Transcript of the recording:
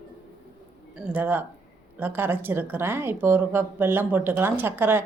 இந்த கரைச்சிருக்கிறேன். இப்போ ஒரு கப் வெல்லம் போட்டுக்கலாம். சர்க்கரை.